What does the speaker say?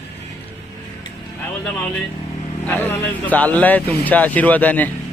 काय बोलता माऊली, कसं चाललंय तुमचं? चाललंय तुमच्या आशीर्वादाने.